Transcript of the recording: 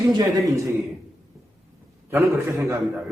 책임져야 될 인생이에요. 저는 그렇게 생각합니다.